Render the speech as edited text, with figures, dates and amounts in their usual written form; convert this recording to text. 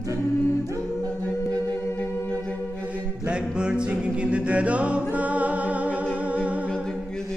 Blackbird singing in the dead of night.